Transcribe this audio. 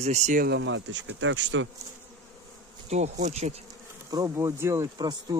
Засеяла маточка. Так что, кто хочет пробовать делать простую